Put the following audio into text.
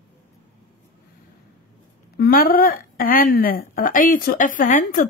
مرعا، رأيت أفعى.